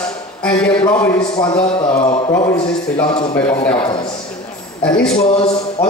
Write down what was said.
An Giang province is one of the provinces belong to Mekong Deltas. And it was